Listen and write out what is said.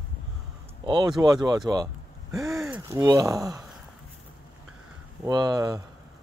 좋아, 좋아, 좋아. 우와. 와.